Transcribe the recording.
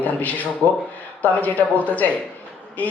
বিশেষজ্ঞ। তো আমি যেটা বলতে চাই, এই